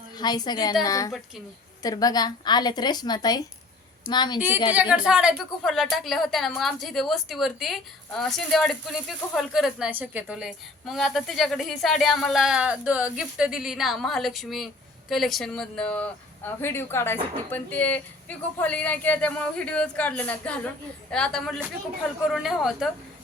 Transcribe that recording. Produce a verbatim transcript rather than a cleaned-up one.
हाय सगळ्यांना. पटकिनी. तर बघा, आल्यात रेश्माताई मामींची गाठ ती तिच्याकडे घ्यायला. साड्या पिको फॉलला टाकल्या होत्या ना. मग आमच्या इथे वस्तीवरती अं, शिंदेवाडीत कुणी पिको फॉल करत नाही शक्यतो लय. मग आता तिच्याकडे ही साडी आम्हाला गिफ्ट दिली ना महालक्ष्मी कलेक्शन मधनं व्हिडिओ काढायसाठी, पण ते पिको फॉल नाही केलं, त्यामुळे व्हिडिओच काढलं ना घालून. तर आता म्हटलं पिको फॉल करून न्यावं होतं.